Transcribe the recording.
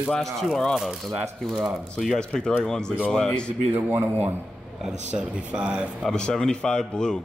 The last two are autos. The last two are autos. So you guys picked the right ones to go last. This one needs to be the 101. Out of 75. Out of 75 blue.